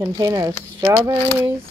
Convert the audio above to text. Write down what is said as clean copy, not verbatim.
Container of strawberries.